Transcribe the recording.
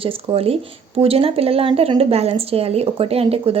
చేసుకోవాలి. పూజన పిల్లల అంటే రెండు బ్యాలెన్స్ చేయాలి, ఒకటే అంటే కుదరదు.